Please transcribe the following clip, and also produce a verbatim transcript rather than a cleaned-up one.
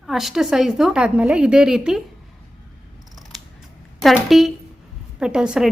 ಅಷ್ಟು ಸೈಜ್ದು ಆದಮೇಲೆ ಇದೇ ರೀತಿ thirty petals ready.